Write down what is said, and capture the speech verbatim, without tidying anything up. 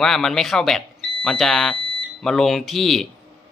ว่ามันไม่เข้าแบต มันจะมาลงที่